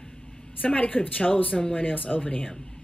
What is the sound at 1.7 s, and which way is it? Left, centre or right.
Speech, left.